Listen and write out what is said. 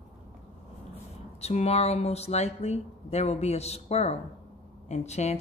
Tomorrow, most likely, there will be a squirrel and chance.